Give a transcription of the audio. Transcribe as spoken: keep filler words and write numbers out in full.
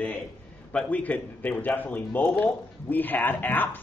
But we could, they were definitely mobile. We had apps.